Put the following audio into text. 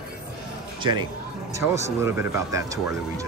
Jenny, tell us a little bit about that tour that we just